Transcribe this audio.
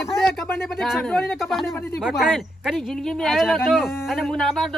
બે ખબર નહીં પડતી, સગડોળીને ખબર નહીં પડતી દીકુભા. બકાઈ કદી જિંદગી માં આવેલો હતો અને હું ના પાડતો.